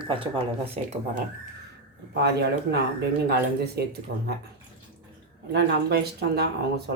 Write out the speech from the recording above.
பச்சை பாலை தான் சேர்க்க போகிறேன். பாதி அளவுக்கு நான் அப்படியே நீங்கள் அளந்து சேர்த்துக்கோங்க. எல்லாம் நம்ம இஷ்டம்தான். அவங்க.